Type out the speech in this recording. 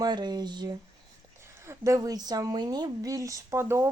Мережі. Дивіться, мені більш подобається.